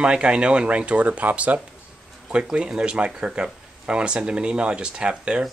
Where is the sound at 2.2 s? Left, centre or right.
Centre.